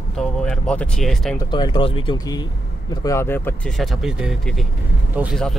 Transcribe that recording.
तो वो यार बहुत अच्छी है इस टाइम तक तो अल्ट्रोज़ भी, क्योंकि मेरे को याद है 25 या 26 दे देती थी, तो उस हिसाब से।